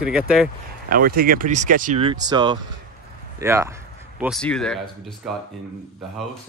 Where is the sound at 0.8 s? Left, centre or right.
Right; by 5.4 s centre.